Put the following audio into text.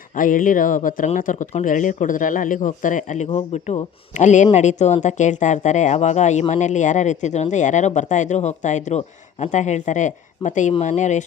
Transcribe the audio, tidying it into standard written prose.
ಆ ಎಳ್ನೀರು ಅವತ್ತು ರಂಗನಾಥ್ ಅವ್ರು ಕುತ್ಕೊಂಡು ಎಳ್ನೀರು ಕುಡಿದ್ರಲ್ಲ, ಅಲ್ಲಿಗೆ ಹೋಗ್ತಾರೆ. ಅಲ್ಲಿಗೆ ಹೋಗ್ಬಿಟ್ಟು ಅಲ್ಲಿ ಏನು ನಡೀತು ಅಂತ ಕೇಳ್ತಾ ಇರ್ತಾರೆ. ಆವಾಗ ಈ ಮನೆಯಲ್ಲಿ ಯಾರ್ಯಾರು ಇರ್ತಿದ್ರು ಅಂದರೆ ಯಾರ್ಯಾರೋ ಬರ್ತಾಯಿದ್ರು ಹೋಗ್ತಾಯಿದ್ರು ಅಂತ ಹೇಳ್ತಾರೆ. ಮತ್ತು ಈ ಮನೆಯವ್ರು ಎಷ್ಟು.